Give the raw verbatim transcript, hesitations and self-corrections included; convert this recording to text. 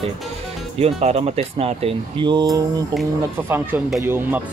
Yun, para matest natin yung kung nagfa-function ba yung map.